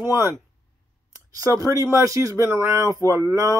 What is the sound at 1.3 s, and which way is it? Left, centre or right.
A woman's voice, right.